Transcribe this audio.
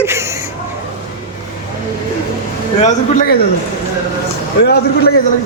अजून कुठला घ्यायचा? अजून कुठला घ्यायचा?